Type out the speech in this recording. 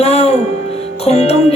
เล่า คงต้อง